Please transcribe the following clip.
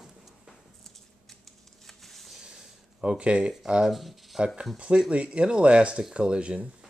Okay, a completely inelastic collision.